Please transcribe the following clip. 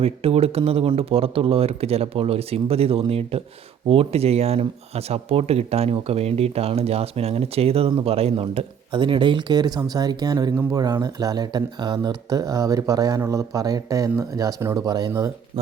വിട്ടുകൊടുക്കുന്നത് കൊണ്ട് പുറത്തുള്ളവർക്ക് ചിലപ്പോൾ ഒരു സിമ്പതി തോന്നിയിട്ട് വോട്ട് ചെയ്യാനും സപ്പോർട്ട് കിട്ടാനും ഒക്കെ വേണ്ടിയിട്ടാണ് ജാസ്മിൻ അങ്ങനെ ചെയ്തതെന്ന് പറയുന്നുണ്ട്. അതിനിടയിൽ കയറി സംസാരിക്കാൻ ഒരുങ്ങുമ്പോഴാണ് ലാലേട്ടൻ നിർത്ത്, അവർ പറയാനുള്ളത് പറയട്ടെ എന്ന് ജാസ്മിനോട് പറയുന്നത്.